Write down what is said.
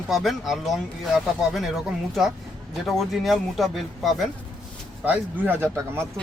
পাবেন আর লং ইয়াটা পাবেন এরকম মোটা, যেটা অরিজিনাল মোটা বেল্ট পাবেন। প্রাইস 2000 টাকা মাত্র।